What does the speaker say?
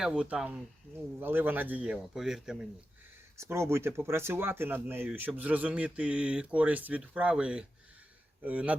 Там, ну, але вона дієва, повірте мені. Спробуйте попрацювати над нею, щоб зрозуміти користь від вправи. На